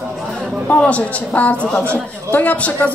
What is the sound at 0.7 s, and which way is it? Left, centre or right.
Speech, left.